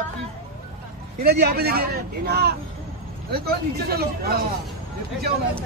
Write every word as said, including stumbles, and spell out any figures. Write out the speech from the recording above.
टीना जी यहाँ पे देखिए। अरे थोड़ा नीचे चलो। हाँ, ये पीछे आओ मैम।